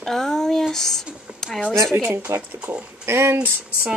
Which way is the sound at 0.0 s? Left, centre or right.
Centre.